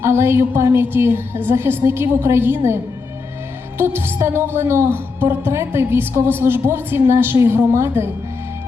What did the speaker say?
Алею пам'яті захисників України. Тут встановлено портрети військовослужбовців нашої громади.